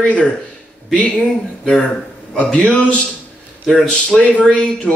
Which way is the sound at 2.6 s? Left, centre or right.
Centre.